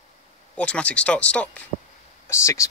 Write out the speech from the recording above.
Automatic start stop, a 6